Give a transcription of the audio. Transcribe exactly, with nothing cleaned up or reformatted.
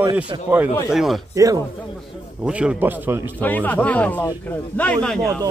Jesi pojdo, šta ima? Evo. Hoće li baš to isto ovdje? Najmanja.